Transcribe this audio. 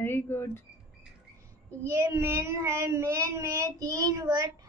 Very good. ये main है, main में 3 वर्ड।